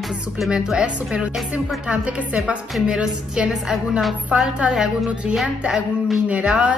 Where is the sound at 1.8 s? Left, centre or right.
Right.